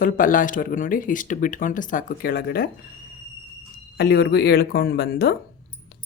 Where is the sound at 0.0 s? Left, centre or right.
Left.